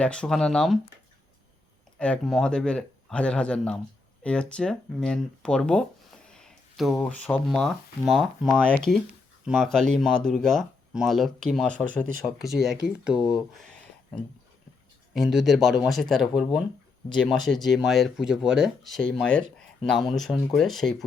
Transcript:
100খানা নাম, এক মহাদেবের হাজার হাজার নাম। এই হচ্ছে মেন পর্ব। তো সব মা মা মা একই, মা কালী, মা দুর্গা, মা লক্ষ্মী, মা সরস্বতী সব কিছুই একই। তো হিন্দুদের 12 মাসে 13 পার্বণ, যে মাসে যে মায়ের পুজো পড়ে সেই মায়ের নাম অনুসরণ করে সেই।